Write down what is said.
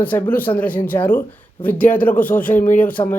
సభ్యులు సందర్శించారు. విద్యార్థులకు సోషల్ మీడియాకు సంబంధించిన.